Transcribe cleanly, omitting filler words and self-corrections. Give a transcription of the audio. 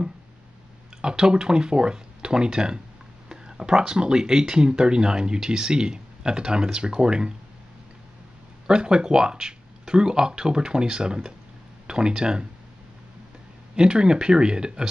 October 24th, 2010. Approximately 18:39 UTC at the time of this recording. Earthquake Watch through October 27th, 2010. Entering a period of